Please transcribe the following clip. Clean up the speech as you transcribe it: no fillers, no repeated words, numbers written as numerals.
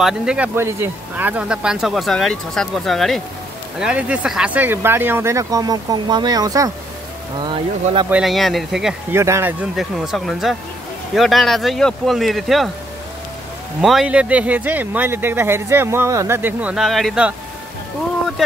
भरिन्थ्यो क्या पहिले चाहिँ, आजभन्दा 5-6 वर्ष अगाडि, 6-7 वर्ष अगाडि। अनि अहिले त्यस्तो खासै बाढी आउँदैन, कमै आउँछ। यो खोला पहिला यहाँनिर थियो क्या, यो डाँडा जुन देख्नु सक्नुहुन्छ, यो डाँडा चाहिँ यो पोलनिर थियो। मैले देखेँ चाहिँ, मैले देख्दाखेरि चाहिँ मभन्दा देख्नुभन्दा अगाडि त ऊ त्यो।